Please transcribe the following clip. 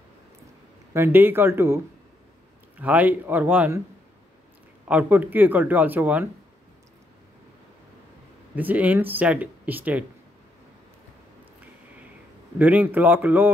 When D equal to high or 1, output Q equal to also 1. This is in set state. During clock low